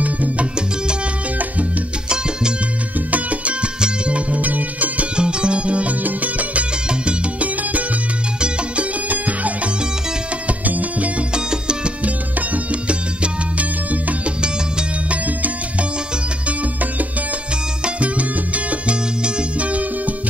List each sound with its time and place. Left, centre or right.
0.0 s salsa music: right
3.1 s music: right
5.1 s music: right
9.1 s music: right
10.6 s music: right
11.3 s music: right
12.0 s music: right
15.0 s music: right
17.8 s salsa music: right
19.6 s music: right